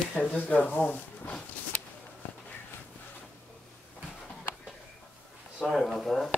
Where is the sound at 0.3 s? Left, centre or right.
Left.